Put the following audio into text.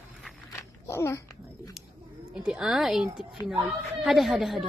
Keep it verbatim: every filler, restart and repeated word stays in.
هنا. انت آه انت في نوي. هذا هذا هذا.